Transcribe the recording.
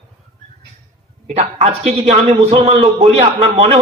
এটা আজকে যদি আমি মুসলমান লোক বলি, আপনার মনে